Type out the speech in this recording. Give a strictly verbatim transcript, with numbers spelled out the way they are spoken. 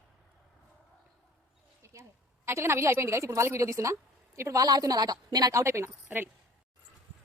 యాక్చువల్గా నా వీడియో అయిపోయింది గైస్. ఇప్పుడు వాళ్ళకి వీడియో తీస్తున్నా. ఇప్పుడు వాళ్ళు ఆడుతున్నారు ఆట, నేను అవుట్ అయిపోయినా. రెడీ.